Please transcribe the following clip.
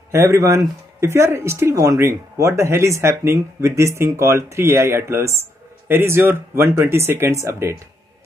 Hey everyone, if you are still wondering what the hell is happening with this thing called 3AI Atlas, here is your 120 seconds update.